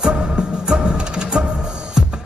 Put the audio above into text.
(no speech)